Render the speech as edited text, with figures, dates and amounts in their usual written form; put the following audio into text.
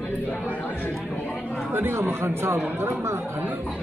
Tadi nggak makan salmon, sekarang makan.